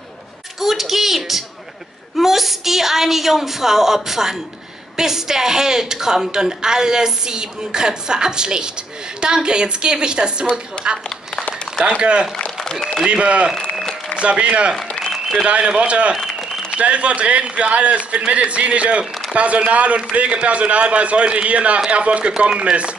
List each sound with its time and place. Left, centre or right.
0.6 s a woman's voice: centre; by 10.3 s right
10.8 s speech: left
11.8 s a woman's voice: right
15.0 s a sound: centre
15.4 s a woman's voice: right